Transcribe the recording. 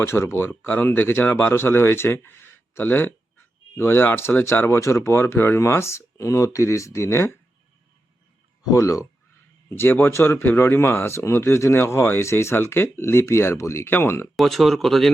বছর পর, কারণ দেখেছি আমরা 12 সালে হয়েছে, তাহলে 2008 সালে 4 বছর পর ফেব্রুয়ারি মাস 29 দিনে হলো। যে বছর ফেব্রুয়ারি মাস 29 দিনে হয় সেই সালকে লিপ ইয়ার বলি। কেমন? বছর কতদিন?